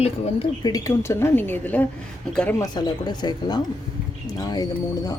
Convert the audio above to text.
உங்களுக்கு வந்து பிடிக்கும்னு சொன்னால் நீங்கள் இதில் கரம் மசாலா கூட சேர்க்கலாம். நான் இது 3 தான்.